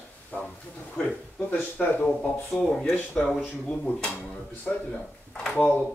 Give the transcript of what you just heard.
Там, ну, такой, кто-то считает его попсовым, я считаю очень глубоким писателем. Пауло.